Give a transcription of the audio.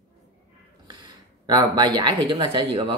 Rồi bài giải thì chúng ta sẽ dựa vào.